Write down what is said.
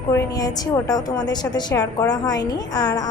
করে নিয়েছি, ওটাও তোমাদের সাথে শেয়ার করা হয়নি। আর।